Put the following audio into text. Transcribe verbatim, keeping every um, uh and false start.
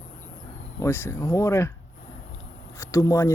Ось гори в тумані.